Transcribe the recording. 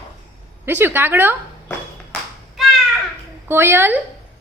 રિશુ, કાગડો? કોયલ?